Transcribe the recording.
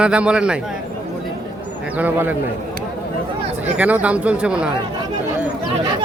দাম বলেন নাই, এখনো বলেন নাই। আচ্ছা, এখানেও দাম চলছে মনে হয়।